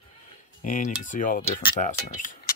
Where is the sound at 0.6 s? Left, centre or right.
Left.